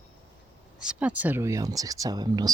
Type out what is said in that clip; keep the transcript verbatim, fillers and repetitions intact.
Spacerujących całe mnóstwo.